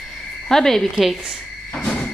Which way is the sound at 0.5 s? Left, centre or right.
Centre.